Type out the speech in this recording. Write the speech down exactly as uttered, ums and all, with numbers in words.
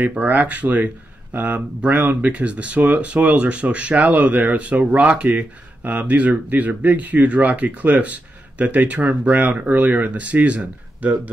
Are actually um, brown because the soil, soils are so shallow there, so rocky. Um, these are these are big, huge rocky cliffs that they turn brown earlier in the season. The, the